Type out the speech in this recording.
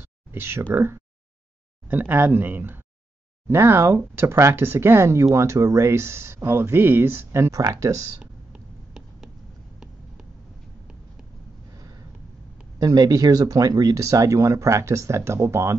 a sugar, an adenine. Now, to practice again, you want to erase all of these and practice. And maybe here's a point where you decide you want to practice that double bond.